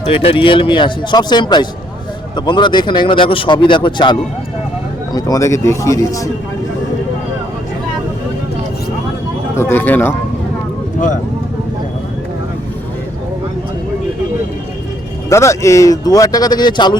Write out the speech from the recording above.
তো এটা রিয়েলমি আছে, সব সেম প্রাইস। তো বন্ধুরা দেখে না, এগুলো দেখো সবই দেখো চালু, আমি তোমাদেরকে দেখিয়ে দিচ্ছি। তো দেখে নাও দাদা, এই 2000 টাকা থেকে যে চালু।